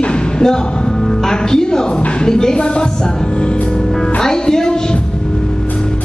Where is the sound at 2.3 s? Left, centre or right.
Centre.